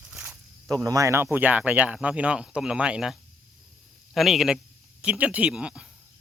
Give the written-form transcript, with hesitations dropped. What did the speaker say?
ต้มหน่อไม้เนาะ ผู้อยากละอยากเนาะพี่น้อง ต้มหน่อไม้นะ ทางนี้ก็ได้กินจนถิ่ม